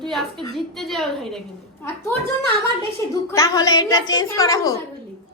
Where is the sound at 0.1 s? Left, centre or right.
Centre.